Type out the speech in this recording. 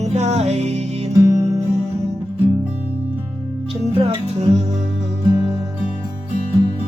ได้ยิน ฉันรักเธอ